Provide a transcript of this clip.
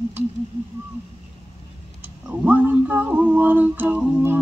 I wanna go, wanna go.